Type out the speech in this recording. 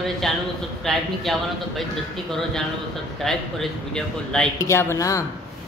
Channel को subscribe नहीं किया हुआ ना तो भाई दस्ती करो चैनल को सब्सक्राइब और इस वीडियो को लाइक। क्या बना?